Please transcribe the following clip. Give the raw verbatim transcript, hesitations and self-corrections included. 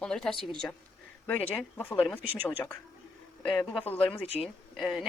Onları ters çevireceğim. Böylece waffle'larımız pişmiş olacak. E, bu waffle'larımız için e, ne